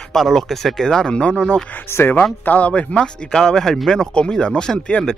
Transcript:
Para los que se quedaron. No, no, no. Se van cada vez más y cada vez hay menos comida. No se entiende.